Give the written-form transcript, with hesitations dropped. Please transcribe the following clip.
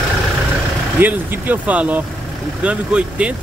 Guerreiros, aquilo que eu falo, ó. Um câmbio com 80